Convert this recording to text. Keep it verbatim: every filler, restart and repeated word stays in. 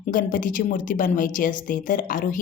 गणपतीची मूर्ती बनवायची असते. तर आरोही.